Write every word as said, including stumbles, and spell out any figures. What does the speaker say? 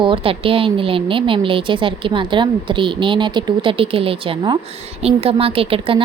Four thirty అయిందిలేండి. మేము లేచేసరికి మాత్రం త్రీ, నేనైతే టూ థర్టీకే లేచాను. ఇంకా మాకు ఎక్కడికన్నా.